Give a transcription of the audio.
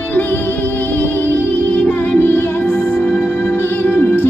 Lead, and yes, indeed.